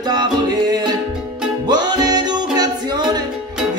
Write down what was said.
Tavoliere, buona educazione.